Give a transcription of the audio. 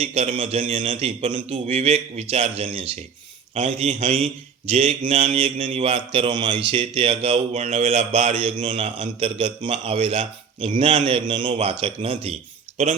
કર્મજન્ય નથી, પરંતુ વિવેક વિચારજન્ય છે. અહીંથી અહીં જે જ્ઞાન યજ્ઞની વાત કરવામાં આવી છે તે અગાઉ વર્ણવેલા 12 યજ્ઞોના અંતર્ગતમાં આવેલા જ્ઞાન યજ્ઞનો વાચક નથી, પરંતુ